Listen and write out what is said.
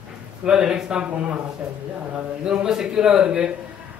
ஃபுல்லாக லினக்ஸ் தான் போகணும்னு ஆசை இருந்தது. அதனால் இது ரொம்ப செக்யூராக இருக்குது.